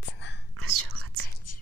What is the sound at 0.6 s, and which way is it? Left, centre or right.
Whispering, right.